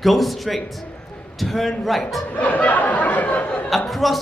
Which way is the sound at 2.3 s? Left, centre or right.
Left.